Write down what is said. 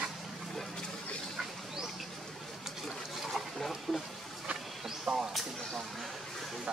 តទីបង។